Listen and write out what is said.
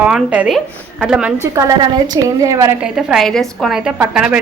బాగుంటుంది. అట్లా మంచి కలర్ అనేది చేంజ్ అయ్యే వరకు అయితే ఫ్రై చేసుకొని అయితే పక్కన.